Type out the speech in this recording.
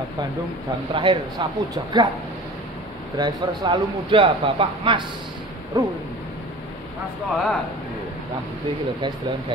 Bandung jam terakhir sapu jagat. Driver selalu muda, Bapak Mas Ruri. Mas Toha. Rambutnya iki lho guys, delok.